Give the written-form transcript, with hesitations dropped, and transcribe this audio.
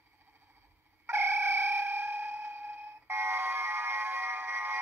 (no speech)